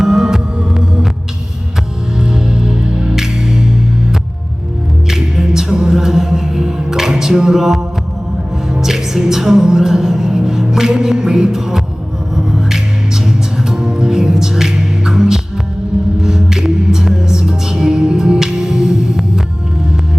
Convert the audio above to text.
อีกนานเท่าไร ก่อนจะรอ เจ็บสักเท่าไร เหมือนยังไม่พอ ที่ทำให้ใจของฉัน ลืมเธอสักที